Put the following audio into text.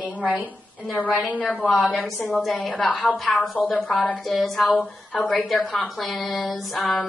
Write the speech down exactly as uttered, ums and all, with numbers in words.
Right? And they're writing their blog every single day about how powerful their product is, how, how great their comp plan is, um,